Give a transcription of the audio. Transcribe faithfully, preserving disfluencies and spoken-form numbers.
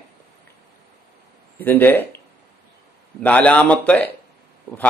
ഇതിന്റെ നാലാമത്തെ.